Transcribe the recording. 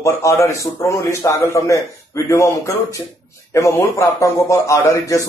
પર આધારિત સૂત્રોનું લિસ્ટ આગળ તમને વિડીયોમાં મૂકેલું જ છે. એમાં મૂળ પ્રાપ્તાંકો પર આધારિત જે